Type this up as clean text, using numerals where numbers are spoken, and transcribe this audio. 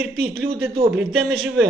Терпіть, люди добрі, де ми живемо?